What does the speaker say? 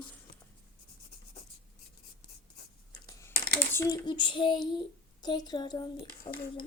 Evet, şimdi 3H'yi tekrardan bir alalım.